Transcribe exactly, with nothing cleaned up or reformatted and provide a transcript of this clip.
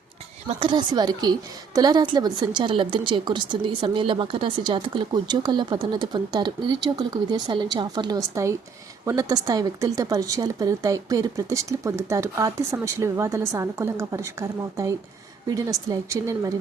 మకర రాశి వారికి తులారాశిలో బుధ సంచార లబ్ధిని చేకూరుస్తుంది. ఈ సమయంలో మకర రాశి జాతకులకు ఉద్యోగాల్లో పదోన్నతి పొందుతారు. నిరుద్యోగులకు విదేశాల నుంచి ఆఫర్లు వస్తాయి. ఉన్నత స్థాయి వ్యక్తులతో పరిచయాలు పెరుగుతాయి. పేరు ప్రతిష్టలు పొందుతారు. ఆర్థిక సమస్యలు, వివాదాలు సానుకూలంగా పరిష్కారం అవుతాయి. వీడియో నచ్చితే లైక్ చేయండి. మరి.